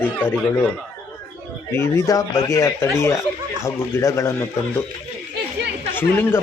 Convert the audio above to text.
ಅಧಿಕಾರಿಗಳು ವಿವಿಧ ಬಗೆಯ ತಳಿಯ ಹಾಗೂ ಗಿಡಗಳನ್ನು ತಂದು ಶಿವಲಿಂಗ.